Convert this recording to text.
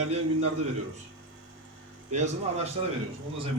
İlerleyen günlerde veriyoruz. Beyazını araçlara veriyoruz. Onu da.